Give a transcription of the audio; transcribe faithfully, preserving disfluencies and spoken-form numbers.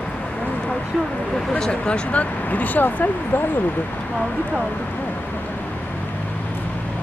Arkadaşlar karşıdan girişi alsaydınız daha iyi olurdu. Aldık aldık.